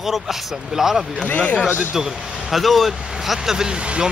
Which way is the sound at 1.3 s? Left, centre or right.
Left.